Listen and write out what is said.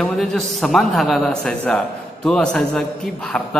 त्यामध्ये जो समान धागा असायचा तो असायचा की भारतात.